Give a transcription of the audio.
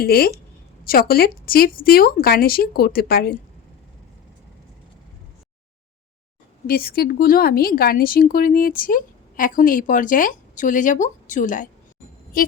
Chocolate chips দিয়েও garnishing করতে পারেন। বিস্কিটগুলো আমি গার্নিশিং করে নিয়েছি। এখন এই পর্যায়ে চলে যাব চুলায়।